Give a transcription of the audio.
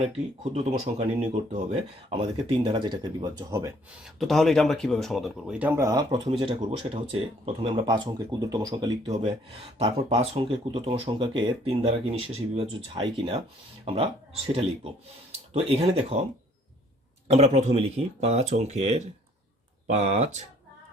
একটি ক্ষুদ্রতম সংখ্যা নির্ণয় করতে হবে আমাদেরকে 3 দ্বারা যেটাকে বিভাজ্য হবে। তো তাহলে এটা আমরা কিভাবে সমাধান করব? এটা আমরা প্রথমে যেটা করব সেটা হচ্ছে প্রথমে আমরা 5 অঙ্কের ক্ষুদ্রতম সংখ্যা লিখতে হবে, তারপর 5 অঙ্কের ক্ষুদ্রতম সংখ্যাকে 3 দ্বারা কি নিঃশেষে বিভাজ্য যায় কিনা আমরা সেটা লিখব। তো এখানে দেখো আমরা প্রথমে লিখি 5 অঙ্কের 5।